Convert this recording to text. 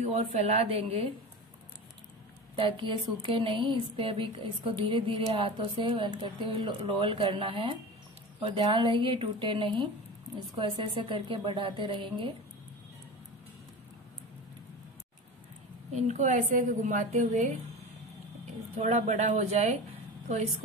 और फैला देंगे ताकि ये सूखे नहीं। इस पे अभी इसको धीरे धीरे हाथों से करते हुए रोल करना है और ध्यान रहिए टूटे नहीं। इसको ऐसे ऐसे करके बढ़ाते रहेंगे। इनको ऐसे घुमाते हुए थोड़ा बड़ा हो जाए तो इसको।